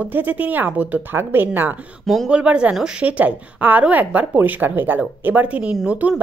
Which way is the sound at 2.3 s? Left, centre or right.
Centre.